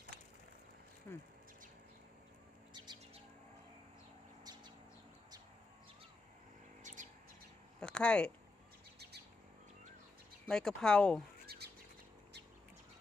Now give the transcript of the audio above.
ตะไคร้ ใบกะเพรา